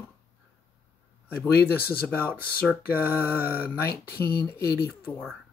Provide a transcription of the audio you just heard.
I believe this is about circa 1984.